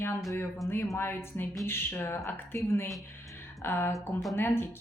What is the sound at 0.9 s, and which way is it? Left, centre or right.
Speech, left.